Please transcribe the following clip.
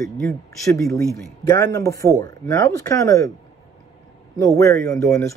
You should be leaving. Guy number 4. Now, I was kind of a little wary on doing this.